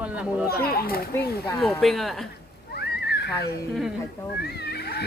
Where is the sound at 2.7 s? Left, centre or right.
Left.